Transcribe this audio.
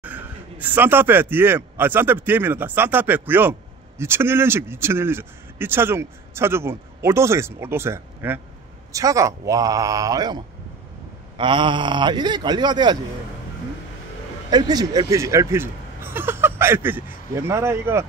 산타페 DM, 아, 산타페 DM이란다. 산타페 구형 2001년식, 2001년식. 이 차주분 올도색 했습니다. 올도색. 예? 차가 와, 야, 막. 아, 이래 관리가 돼야지. LPG, LPG, LPG. LPG. 옛날에 이거.